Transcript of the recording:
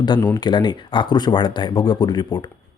सुद्धा नोंद केल्याने आक्रोश वाढत आहे. बघूया पुढील रिपोर्ट.